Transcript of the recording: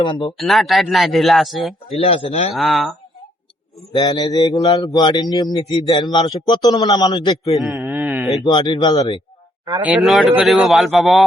না, টাইট নাই, ঢিলা আছে। ঢিলা আছে না? হ্যাঁ। দেন এই যে এগুলার গুয়াহাটির নিয়ম নীতি দেন, মানুষ কত নমুনা মানুষ দেখবেন এই গুয়াহাটির বাজারে। এই নোট করিব, ভাল পাবো।